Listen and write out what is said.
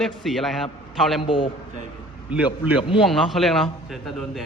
รียกสีอะไรครับ เทาแลมโบ ใช่พี่ เหลือบเหลือบม่วงเนาะเขาเรียกเนาะ ใช่ถ้าโดนแดด